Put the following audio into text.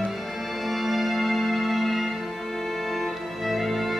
(no speech)